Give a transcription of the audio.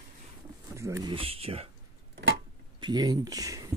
25.